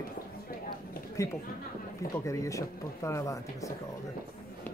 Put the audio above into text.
Pippo che riesce a portare avanti queste cose.